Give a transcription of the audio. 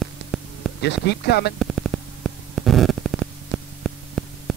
Just keep coming.